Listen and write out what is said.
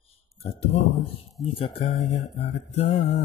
Которых никакая орда.